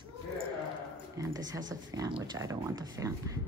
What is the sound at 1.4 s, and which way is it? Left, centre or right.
Speech, centre.